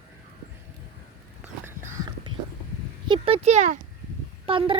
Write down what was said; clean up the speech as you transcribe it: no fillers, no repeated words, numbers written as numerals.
ഇപ്പച്ചിയാ 12.